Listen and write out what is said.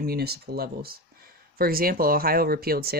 and municipal levels. For example, Ohio repealed sales